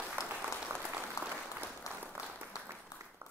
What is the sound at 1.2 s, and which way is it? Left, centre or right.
Applause, left.